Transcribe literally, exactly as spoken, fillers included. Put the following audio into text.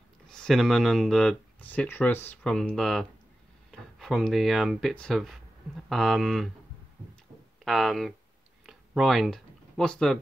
Cinnamon and the citrus from the from the um, bits of um, um, rind. What's the